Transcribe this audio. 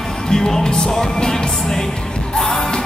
You only saw a blank slate.